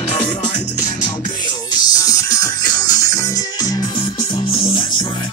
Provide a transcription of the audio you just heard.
My right and my will. That's right.